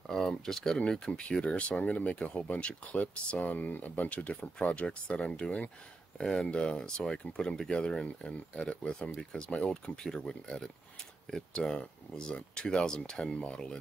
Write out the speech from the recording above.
Just got a new computer, so I'm going to make a whole bunch of clips on a bunch of different projects that I'm doing, and so I can put them together and edit with them, because my old computer wouldn't edit. It was a 2010 model.